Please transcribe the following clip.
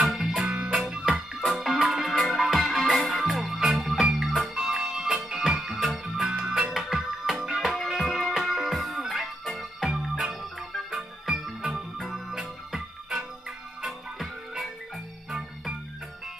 (no speech)